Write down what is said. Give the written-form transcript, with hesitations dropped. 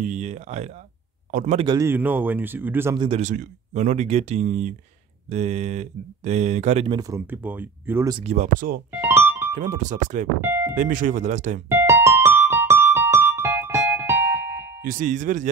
Automatically, you know, when you do something that is you're not getting the encouragement from people, you'll always give up. So remember to subscribe. Let me show you for the last time. You see, it's very.